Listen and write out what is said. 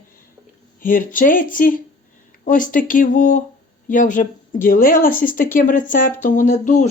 гірчиці. Ось такі во. Я вже ділилася з таким рецептом, вони дуже.